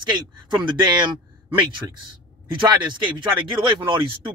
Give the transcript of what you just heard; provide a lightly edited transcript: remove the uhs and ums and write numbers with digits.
Escape from the damn Matrix. He tried to escape. He tried to get away from all these stupid.